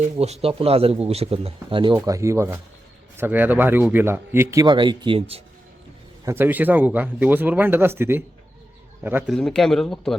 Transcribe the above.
वस्तू आपण आजारी बघू शकत नाही. आणि हो का, ही बघा सगळ्यात भारी उभीला एकी बघा, एकी इंच. ह्यांचा विषय सांगू का? दिवसभर भांडत असते ते, रात्री तुम्ही कॅमेराच बघतो का?